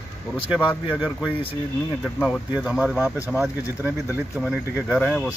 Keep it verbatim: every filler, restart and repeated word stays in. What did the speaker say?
और उसके बाद भी अगर कोई ऐसी नहीं घटना होती है तो हमारे वहाँ पे समाज के जितने भी दलित कम्युनिटी के घर हैं वो।